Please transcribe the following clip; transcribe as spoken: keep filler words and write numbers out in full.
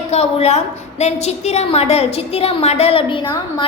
உலா. தென் சித்திர மடல். சித்திர மடல் அப்படின்னா.